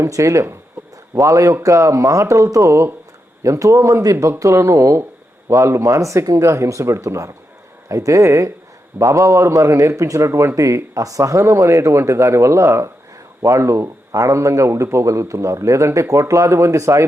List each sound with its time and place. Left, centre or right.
0.0 s a man's voice: right